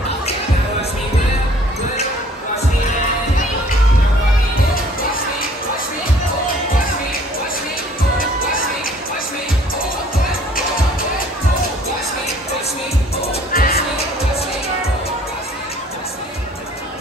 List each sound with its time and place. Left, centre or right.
13.5 s music: left